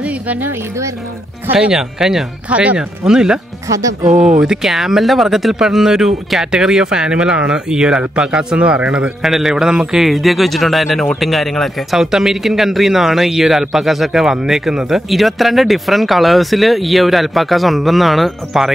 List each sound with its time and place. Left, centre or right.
1.5 s speech: centre
4.1 s speech: right
4.4 s speech: centre